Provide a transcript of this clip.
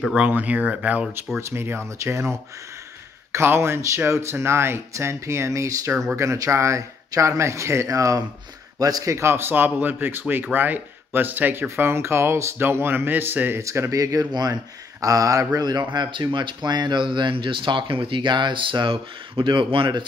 It rolling here at Ballard Sports Media on the channel. Call-in show tonight, 10 p.m. Eastern. We're going to try to make it. Let's kick off Slob Olympics week, right? Let's take your phone calls. Don't want to miss it. It's going to be a good one. I really don't have too much planned other than just talking with you guys, so we'll do it one at a